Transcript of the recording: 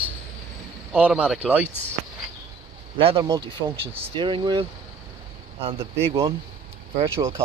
Automatic lights, leather multifunction steering wheel, and the big one, virtual.